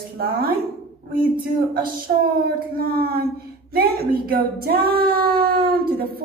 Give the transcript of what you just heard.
Line, we do a short line. Then we go down to the